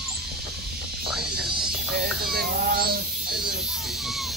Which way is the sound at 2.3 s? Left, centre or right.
Right.